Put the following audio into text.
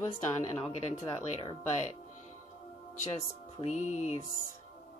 Was done, and I'll get into that later, but just please.